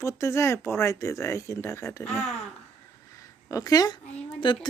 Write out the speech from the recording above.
পড়তে যায়, পড়াইতে যায় কিন্ডারগার্টেনে। ওকে, তো।